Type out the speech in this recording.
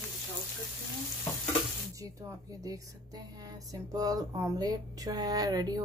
जी तो आप ये देख सकते हैं सिंपल ऑमलेट जो है रेडी हो।